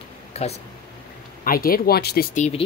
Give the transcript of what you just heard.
Because I did watch this DVD.